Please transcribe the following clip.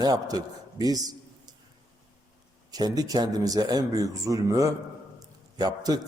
Ne yaptık? Biz kendi kendimize en büyük zulmü yaptık.